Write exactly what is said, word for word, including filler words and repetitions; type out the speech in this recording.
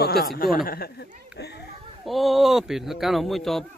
Cái xí đua nó. Ô, bị nó cá nó mới cho.